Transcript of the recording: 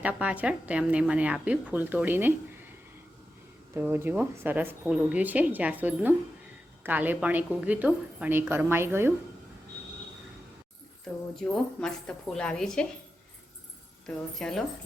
પાછળ, તો એમને મને આપ્યું ફૂલ તોડીને. તો જુઓ, સરસ ફૂલ ઉગ્યું છે જાસૂદનું. કાલે પણ એક ઉગ્યું હતું, પણ એ કરમાઈ ગયું. તો જુઓ, મસ્ત ફૂલ આવ્યું છે. તો ચલો.